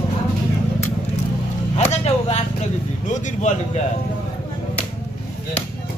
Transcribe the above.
1000 টাকা 8 টাকা কেজি নদীর বল।